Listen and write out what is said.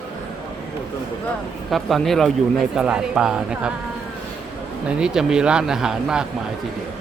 ครับตอนนี้เราอยู่ในตลาดปลานะครับ ในนี้จะมีร้านอาหารมากมายทีเดียว